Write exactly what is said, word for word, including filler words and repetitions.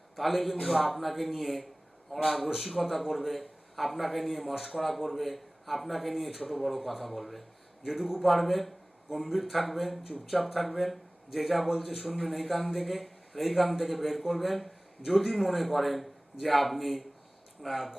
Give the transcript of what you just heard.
তাহলে কিন্তু আপনাকে নিয়ে ওরা রসিকতা করবে, আপনাকে নিয়ে মশকরা করবে, আপনাকে নিয়ে ছোট বড় কথা বলবে। যেটুকু পারবেন গম্ভীর থাকবেন, চুপচাপ থাকবেন, যে যা বলছে শুনবেন এই কান থেকে এই কান থেকে বের করবেন। যদি মনে করেন যে আপনি।